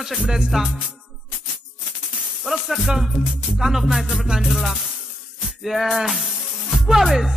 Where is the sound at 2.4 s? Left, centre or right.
Centre.